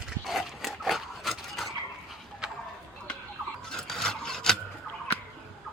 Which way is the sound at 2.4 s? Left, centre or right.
Centre.